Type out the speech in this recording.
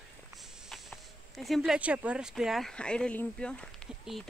El simple hecho de poder respirar aire limpio y